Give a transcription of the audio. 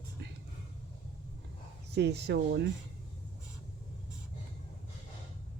40